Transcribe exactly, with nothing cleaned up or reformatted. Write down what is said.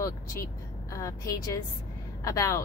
Jeep uh, pages about.